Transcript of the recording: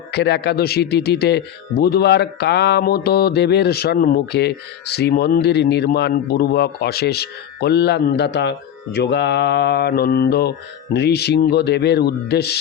পক্ষের একাদশী তিথিতে বুধবার কামত দেবের সম্মুখে শ্রীমন্দির নির্মাণপূর্বক অশেষ কল্যাণদাতা যোগানন্দ নৃসিংহদেবের উদ্দেশ্যে।